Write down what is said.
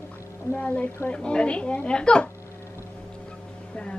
I'm gonna put Ready? Yeah. Go.